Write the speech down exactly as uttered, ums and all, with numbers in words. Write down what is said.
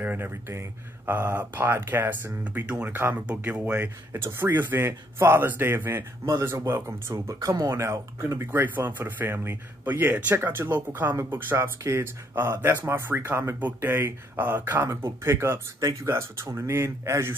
And everything, uh, podcasts, and be doing a comic book giveaway. It's a free event, Father's Day event. Mothers are welcome too, but come on out. It's gonna be great fun for the family. But yeah, check out your local comic book shops, kids. Uh, that's my free comic book day, uh, comic book pickups. Thank you guys for tuning in. As you